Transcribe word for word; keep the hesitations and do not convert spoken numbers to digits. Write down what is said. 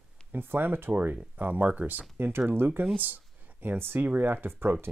Inflammatory uh, markers, interleukins and C-reactive protein.